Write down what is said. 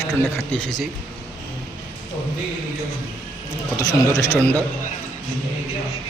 রেস্টুরেন্টে খাতে এসেছি। কত সুন্দর রেস্টুরেন্টটা।